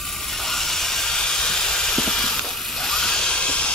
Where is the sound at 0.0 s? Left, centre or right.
Centre.